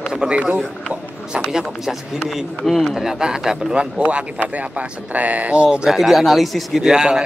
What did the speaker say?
Seperti itu kok sapinya kok bisa segini? Ternyata ada penurunan. Oh, akibatnya apa? Stres. Oh, berarti dianalisis gitu ya, Pak?